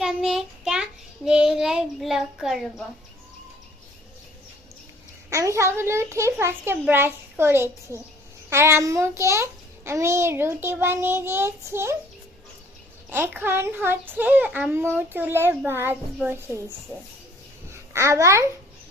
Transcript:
আমি একটা daily life blog করব। আমি সকালে উঠেই ফার্স্টে ব্রাশ করেছি আর আম্মুকে আমি রুটি বানিয়ে দিয়েছি। এখন হচ্ছে আম্মু চুলে ভাত বসিয়েছে। আবার।